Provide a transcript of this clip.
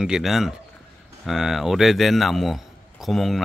길은 오래된 나무, 고목나무.